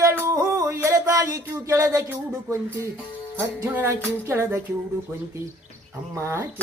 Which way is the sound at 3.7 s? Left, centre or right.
Right.